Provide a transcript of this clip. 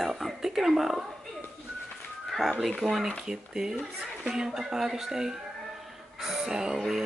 I'm thinking about probably going to get this for him for Father's Day. So we'll